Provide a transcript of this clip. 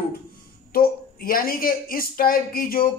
तो यानी कि इस टाइप की जो।